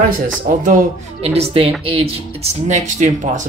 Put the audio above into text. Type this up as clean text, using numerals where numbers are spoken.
Prices, although in this day and age, it's next to impossible.